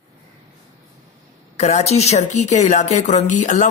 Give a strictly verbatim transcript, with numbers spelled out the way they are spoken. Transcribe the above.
कराची शर्की के इलाके कुरंगी अल्लाह।